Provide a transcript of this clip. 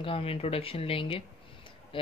का हम इंट्रोडक्शन लेंगे।